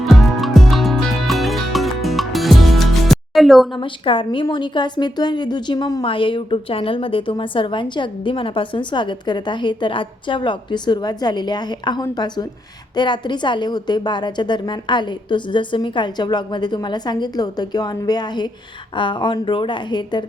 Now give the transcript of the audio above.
Hello, नमस्कार. मी मोनिका स्मितू आणि रिधूची mamma या यूट्यूब चॅनलमध्ये तुम्हा सर्वांचे अगदी मनापासून स्वागत करत आहे. तर आजच्या व्लॉगची सुरुवात झालेली आहे आहोंपासून. ते रात्रीच आले होते, 12च्या दरम्यान आले. तो जसं मी कालच्या व्लॉगमध्ये तुम्हाला सांगितलं होतं की ऑन वे आहे, ऑन रोड आहे, तर.